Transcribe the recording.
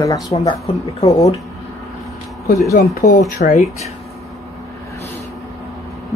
The last one that I couldn't record because it's on portrait.